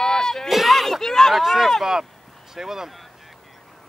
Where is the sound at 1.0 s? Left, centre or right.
Centre.